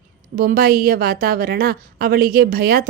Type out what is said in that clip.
ಬೊಂಬಾಯಿಯ ವಾತಾವರಣ ಅವಳಿಗೆ ಭಯ.